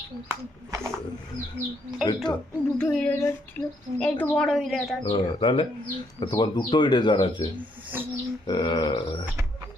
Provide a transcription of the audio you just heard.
এই তো দুটো ইরেজার ছিল, এই তো বড় ইরেজার। হ্যাঁ, তাহলে তোমার দুটো ইরেজার আছে। হ্যাঁ।